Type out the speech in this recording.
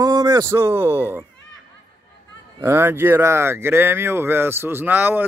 Começou! Andirá, Grêmio versus Naua.